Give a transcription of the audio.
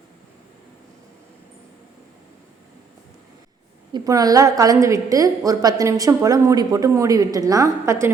இப்போ நல்லா கலந்து விட்டு ஒரு 10 நிமிஷம் போல் மூடி போட்டு மூடி விட்டுடலாம். 10